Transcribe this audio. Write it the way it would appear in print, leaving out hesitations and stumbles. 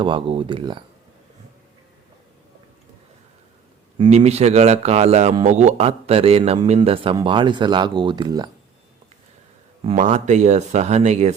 ವಾಗುವುದಿಲ್ಲ. ನಿಮಿಷಗಳ ಕಾಲ ಮಗು ಅತ್ತರೆ ನಮ್ಮಿಂದ ಸಂಭಾಳಿಸಲಾಗುವುದಿಲ್ಲ. ಮಾತೆಯ ಸಹನೆಗೆ.